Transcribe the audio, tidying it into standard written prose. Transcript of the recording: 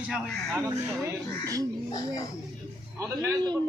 আমাদের।